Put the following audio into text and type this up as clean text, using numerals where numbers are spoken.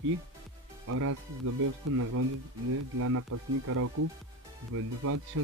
oraz zdobywcą nagrody dla napastnika roku w